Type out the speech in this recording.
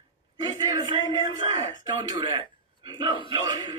They still the same damn size. Don't do that. No.